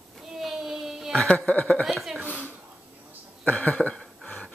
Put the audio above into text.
Yeah. Legs are.